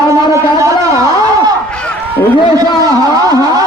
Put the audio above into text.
కేకలు.